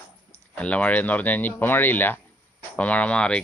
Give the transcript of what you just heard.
നല്ല മഴയെന്ന് പറഞ്ഞു കഴിഞ്ഞാൽ ഇപ്പം മഴയില്ല, ഇപ്പം മഴ മാറി.